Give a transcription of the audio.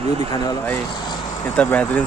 View दिखाने वाला भाई, कितना बेहतरीन।